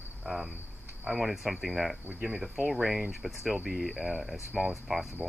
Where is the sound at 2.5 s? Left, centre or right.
Centre.